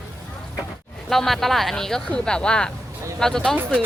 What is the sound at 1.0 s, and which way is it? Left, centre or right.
A woman's voice, centre.